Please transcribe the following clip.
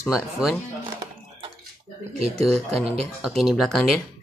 Smartphone. Okey, itu kanan dia. Okey, ni belakang dia.